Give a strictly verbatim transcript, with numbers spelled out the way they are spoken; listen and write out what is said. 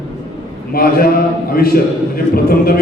माझ्या आयुष्यात म्हणजे प्रथमतः मी.